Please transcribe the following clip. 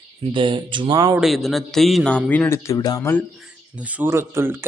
இந்த ஜுமாவுடைய தினத்தை நாம் வீணடித்து விடாமல் இந்த சூரத்துல்.